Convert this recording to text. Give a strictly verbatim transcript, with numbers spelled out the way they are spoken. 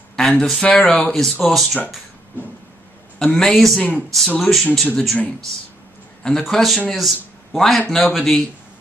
And the Pharaoh is awestruck. Amazing solution to the dreams. And the question is, why had nobody